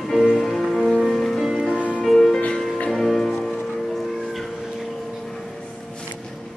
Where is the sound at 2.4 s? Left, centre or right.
Left.